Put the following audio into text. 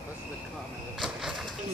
That's the cut.